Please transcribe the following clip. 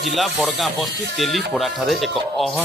ଜିଲ୍ଲା ବଡ଼ଗାଁ ବସ୍ତି ତେଲିପଡ଼ାଠାରେ ଏକ।